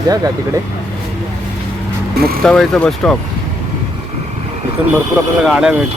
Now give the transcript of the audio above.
द्या का तिकडे मुक्ताबाईचा बस स्टॉप. इथून भरपूर आपल्याला गाड्या भेट.